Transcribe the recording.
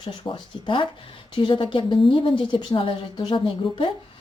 Przeszłości, tak? Czyli, że tak jakby nie będziecie przynależeć do żadnej grupy.